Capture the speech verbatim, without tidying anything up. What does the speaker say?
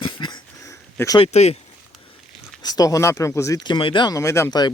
Якщо йти з того напрямку, звідки ми йдемо, ну ми йдемо так, як.